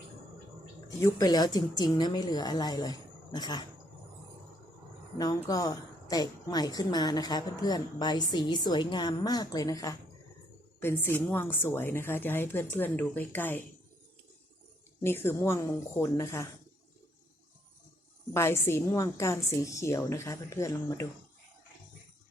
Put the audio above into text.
ยุบไปแล้วจริงๆนะไม่เหลืออะไรเลยนะคะ น้องก็แตกใหม่ขึ้นมานะคะ เพื่อนๆใบสีสวยงามมากเลยนะคะ เป็นสีม่วงสวยนะคะ จะให้เพื่อนๆดูใกล้ๆ นี่คือม่วงมงคลนะคะ ใบสีม่วงก้านสีเขียวนะคะ เพื่อนๆลองมาดู